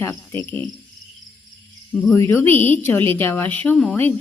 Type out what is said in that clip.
থেকে। ভৈরবী চলে যাওয়ার সময়।